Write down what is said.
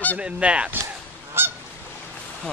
Isn't in that.